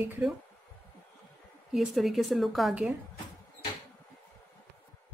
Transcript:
देख रहे हो, ये इस तरीके से लुक आ गया है।